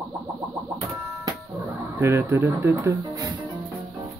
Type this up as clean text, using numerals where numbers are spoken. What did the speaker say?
Da, da, da, da, da.